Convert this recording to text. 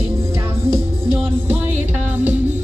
เป็นจังย้อนควายต่ำ